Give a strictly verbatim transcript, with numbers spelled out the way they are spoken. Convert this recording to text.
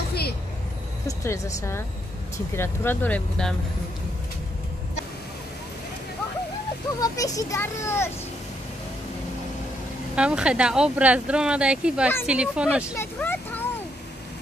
Пушт резаша температура дорем буда мехоҳем. То пеши дараш. Ҳам хеда образ дромада ки ба телефонаш.